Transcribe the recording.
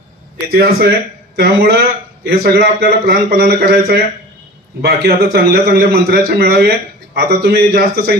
इतिहास आहे. त्यामुळं हे सगळं आपल्याला प्राणपणानं करायचं आहे. बाकी आता चांगल्या चांगल्या मंत्र्याचे मेळावे आता तुम्ही जास्त संख्येने.